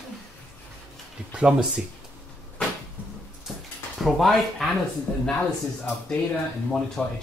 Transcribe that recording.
Diplomacy. Provide analysis of data and monitor.